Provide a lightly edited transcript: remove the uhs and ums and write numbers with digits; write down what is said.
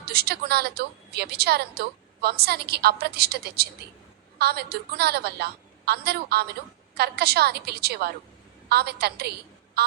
దుష్టగుణాలతో, వ్యభిచారంతో వంశానికి అప్రతిష్ట తెచ్చింది. ఆమె దుర్గుణాల వల్ల అందరూ ఆమెను కర్కశ అని పిలిచేవారు. ఆమె తండ్రి.